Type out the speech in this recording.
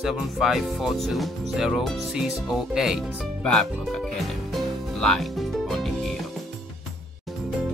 75420608. Babcock Academy, light on the hill.